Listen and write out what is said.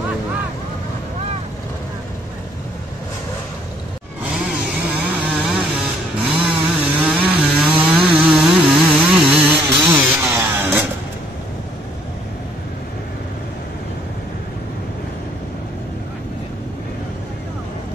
(no speech)